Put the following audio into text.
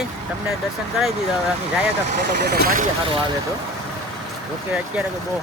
તમને દર્શન કરાવી દીધા. હવે અમે જાય તો ફોટો બોટો પાડીએ, સારો આવે તો. ઓકે, અત્યારે તો બહુ.